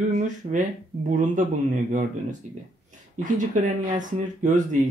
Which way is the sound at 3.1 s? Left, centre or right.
Right.